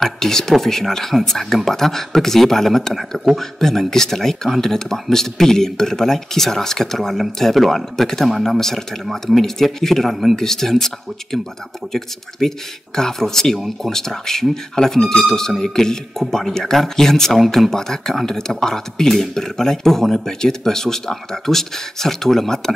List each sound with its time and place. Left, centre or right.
0.0 s a man's voice: centre
8.5 s a man's voice: centre
11.9 s a man's voice: centre